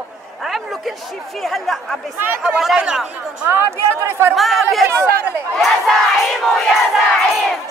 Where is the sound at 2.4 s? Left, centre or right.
Centre.